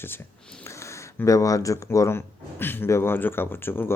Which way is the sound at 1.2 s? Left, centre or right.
Left.